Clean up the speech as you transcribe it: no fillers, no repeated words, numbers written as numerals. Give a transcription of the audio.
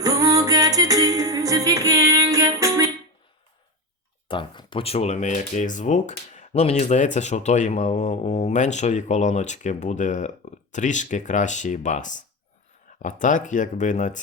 Who'll get your tears if you can't get me? Так, почули ми, який звук. Ну, мені здається, що у меншої колоночки буде трішки кращий бас. А так, якби на